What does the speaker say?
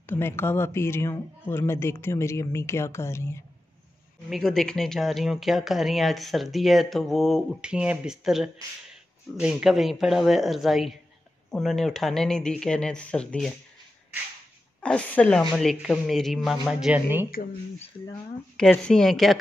तो मैं कहवा पी रही हूँ और मैं देखती हूँ मेरी अम्मी क्या कर रही हैं। अम्मी को देखने जा रही हूँ क्या कर रही हैं। आज सर्दी है तो वो उठी हैं, बिस्तर वहीं का वहीं पड़ा हुआ है, रज़ाई उन्होंने उठाने नहीं दी, कहने सर्दी है। अस्सलाम वालेकुम मेरी मामा जानी, कैसी हैं, क्या?